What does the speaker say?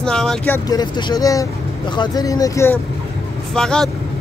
عملکرد گرفته شده به خاطر اینه که فقط.